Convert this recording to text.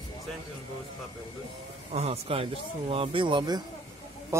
Centi un būs papildus. Aha, skaidrs. Labi, labi.